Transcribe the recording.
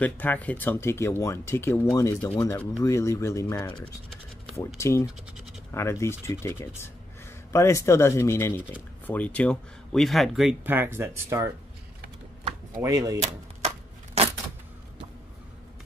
Good pack hits on ticket one. Ticket one is the one that really, really matters. 14 out of these two tickets. But it still doesn't mean anything. 42. We've had great packs that start way later.